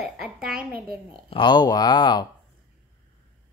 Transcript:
A diamond in it. Oh, wow.